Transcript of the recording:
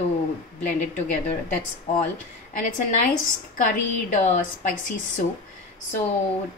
To blend it together, that's all. And it's a nice curried spicy soup. So